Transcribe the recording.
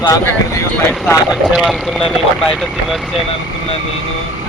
బయట తాగొచ్చామనుకున్నా నేను, బయట తినొచ్చాను అనుకున్నా నేను.